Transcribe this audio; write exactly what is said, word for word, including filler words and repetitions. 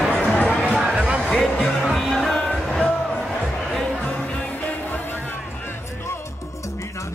Vete olvidando.